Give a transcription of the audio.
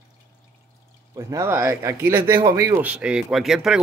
Pues nada, aquí les dejo, amigos, cualquier pregunta.